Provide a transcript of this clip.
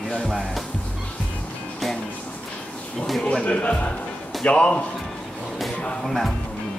นี่เราจะมา แกล้ง อีเหี้ยอ้วน ยอม ห้องน้ำ